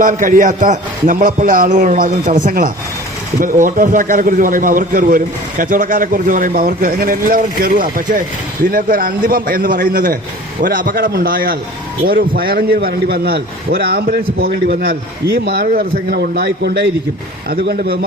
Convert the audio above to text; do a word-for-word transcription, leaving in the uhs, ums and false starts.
കഴിയാത്ത നമ്മളെപ്പോലുള്ള ആളുകളുണ്ടാകുന്ന തടസ്സങ്ങളാണ്. ഇപ്പൊ ഓട്ടോറിക്ഷക്കാരെ കുറിച്ച് പറയുമ്പോൾ അവർക്ക് കയറി വരും, കച്ചവടക്കാരെ കുറിച്ച് പറയുമ്പോൾ അവർക്ക്, അങ്ങനെ എല്ലാവരും കയറുക. പക്ഷേ ഇതിനൊക്കെ ഒരു അന്തിമം എന്ന് പറയുന്നത്, ഒരു അപകടമുണ്ടായാൽ, ഒരു ഫയർ എഞ്ചിൻ വരേണ്ടി വന്നാൽ, ഒരു ആംബുലൻസ് പോകേണ്ടി വന്നാൽ ഈ മാർഗ തടസ്സം ഇങ്ങനെ ഉണ്ടായിക്കൊണ്ടേയിരിക്കും. അതുകൊണ്ട് ബഹുമാ.